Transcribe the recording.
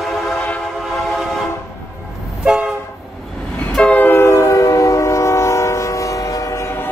(no speech)